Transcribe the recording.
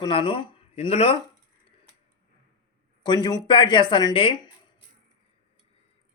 ఇందులో కొంచెం ఉప్పు యాడ్ చేస్తానండి.